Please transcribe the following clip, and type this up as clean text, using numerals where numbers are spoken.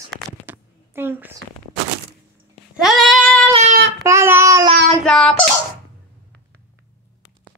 Thanks. La la la la la la la.